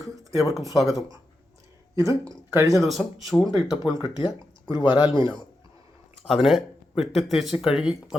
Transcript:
ഏവർക്കും സ്വാഗതം. ഇത് കഴിഞ്ഞ ദിവസം ചൂണ്ടയിട്ടപ്പോൾ കിട്ടിയ ഒരു വരാൽ മീനാണ്. അതിനെ വെട്ടിത്തേച്ച് കഴുകി.